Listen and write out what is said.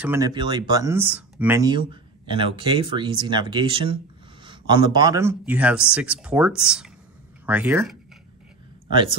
To manipulate buttons, menu, and OK for easy navigation. On the bottom, you have 6 ports right here. All right, so